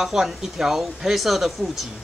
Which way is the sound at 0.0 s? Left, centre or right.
Centre.